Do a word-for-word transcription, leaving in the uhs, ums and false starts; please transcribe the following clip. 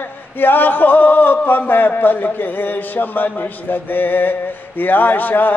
یا خو په محفل کې شمع نشته دی یا.